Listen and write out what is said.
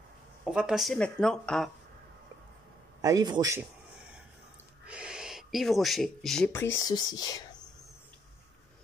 On va passer maintenant à Yves Rocher. Yves Rocher, j'ai pris ceci.